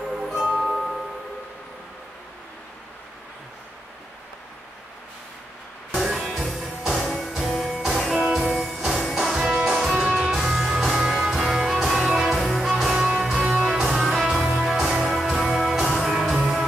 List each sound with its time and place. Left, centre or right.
0.1 s music: centre
5.9 s music: centre
9.9 s music: centre
13.2 s music: centre
13.7 s music: centre